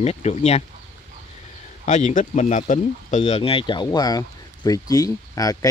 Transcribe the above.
Mét rưỡi nha. Diện tích mình là tính từ ngay chỗ vị trí cây.